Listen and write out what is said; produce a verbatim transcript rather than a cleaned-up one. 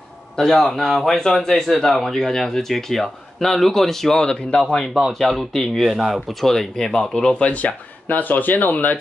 大家好，那欢迎收看这一次的大玩具开箱，我是 Jacky 哦。那如果你喜欢我的频道，欢迎帮我加入订阅。那有不错的影片，帮我多多分享。那首先呢，我们来。